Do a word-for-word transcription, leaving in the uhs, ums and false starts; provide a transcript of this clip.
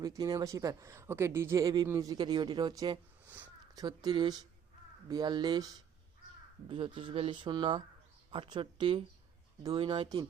Weekly membership. ওকে, DJ AB মিউজিকের ইউআইডিটা হচ্ছে ছত্রিশ বিয়াল্লিশ ছত্রিশ বিয়াল্লিশ শূন্য আটষট্টি দুই নয় তিন।